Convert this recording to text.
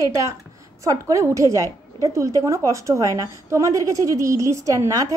এটা ফট করে উঠে যায়, এটা তুলতে কোনো কষ্ট হয় না। তোমাদের কাছে যদি ইডলি স্ট্যান্ড না থাকে।